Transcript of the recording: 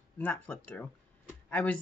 Not flip through. I was